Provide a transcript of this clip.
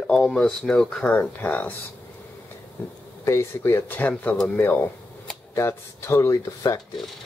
Almost no current pass. Basically a tenth of a mil. That's totally defective.